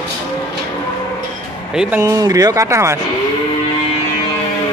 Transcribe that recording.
Ini teng griya kathah, Mas.